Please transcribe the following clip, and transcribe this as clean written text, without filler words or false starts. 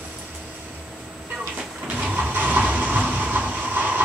Building.